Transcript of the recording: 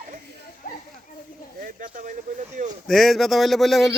এই ব্যথা পাইলে বলে ফেলবি।